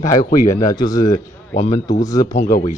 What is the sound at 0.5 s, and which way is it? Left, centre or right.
A man's voice, centre.